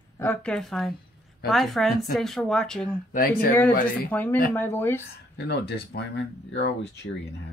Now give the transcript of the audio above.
Okay, fine. Bye, friends. Thanks for watching. Thanks, Can you hear the everybody. disappointment in my voice? There's no disappointment. You're always cheery and happy.